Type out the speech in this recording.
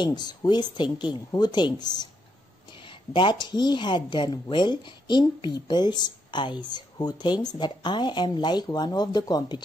Who is thinking, who thinks that he had done well in people's eyes, who thinks that I am like one of the competitors.